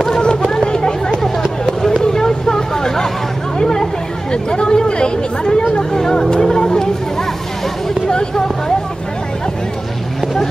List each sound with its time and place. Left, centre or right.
0.2 s a sound: left
2.1 s vehicle: centre
3.5 s chatter: left
8.1 s vehicle: left